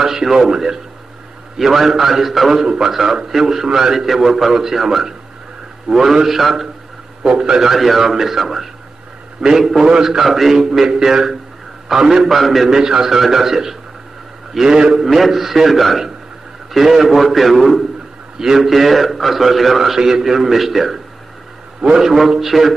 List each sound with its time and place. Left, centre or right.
0.0 s a man's voice: centre
7.2 s a man's voice: centre
7.7 s a man's voice: centre
12.7 s a man's voice: centre
15.0 s a man's voice: centre